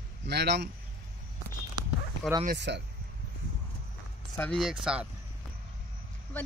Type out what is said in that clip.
Madam और Amit sir सभी एक साथ।